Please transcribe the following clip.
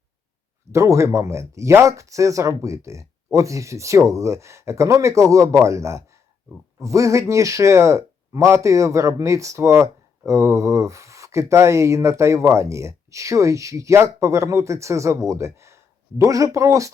Другий момент. Як це зробити? От все, економіка глобальна. Вигідніше мати виробництво в Китаї і на Тайвані. Як повернути це заводи? Дуже просто.